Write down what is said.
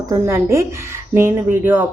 అవుతుందండి నేను వీడియో.